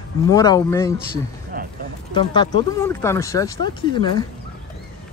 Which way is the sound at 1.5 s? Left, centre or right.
Right.